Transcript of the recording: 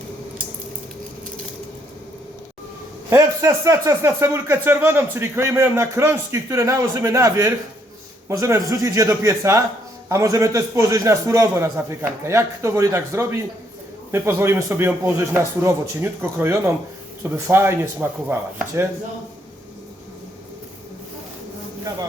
Przez czas na cebulkę czerwoną, czyli kroimy ją na krążki, które nałożymy na wierch. Możemy wrzucić je do pieca, a możemy też położyć na surowo na zapiekankę. Jak kto woli, tak zrobi. My pozwolimy sobie ją położyć na surowo, cieniutko krojoną, co by fajnie smakowała, widzicie? Kawał.